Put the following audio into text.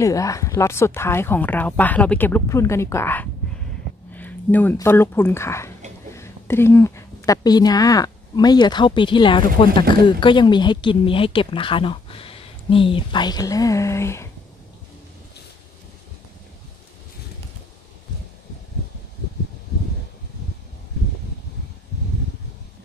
เหลือล็อตสุดท้ายของเราปะเราไปเก็บลูกพรุนกันดีกว่า นู่นต้นลูกพรุนค่ะ ตริงแต่ปีนี้ไม่เยอะเท่าปีที่แล้วทุกคนแต่คือก็ยังมีให้กินมีให้เก็บนะคะเนาะ นี่ไปกันเลย